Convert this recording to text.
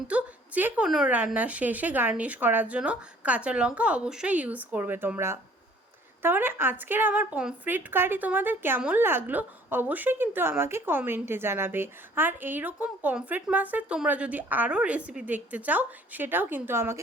কিন্তু যে কোনো রান্নার শেষে গার্নিশ করার জন্য কাঁচা লঙ্কা অবশ্যই ইউজ করবে তোমরা। তাহলে আজকের আমার পমফ্রেট কারি তোমাদের কেমন লাগলো অবশ্যই কিন্তু আমাকে কমেন্টে জানাবে। আর এইরকম পমফ্রেট মাছের তোমরা যদি আরও রেসিপি দেখতে চাও সেটাও কিন্তু আমাকে।